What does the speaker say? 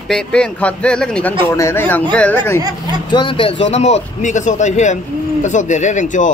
Pe pen khat vel lek ni kan dawr nen a inang vel lek ani. Chuan te zawhna maw mi ka zawt a i hria em? Ka zawt ve reng reng che aw.